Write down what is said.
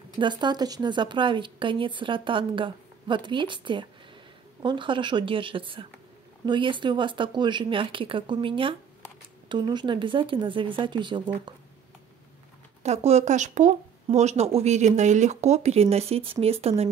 Достаточно заправить конец ротанга в отверстие, он хорошо держится. Но если у вас такой же мягкий, как у меня, то нужно обязательно завязать узелок. Такое кашпо можно уверенно и легко переносить с места на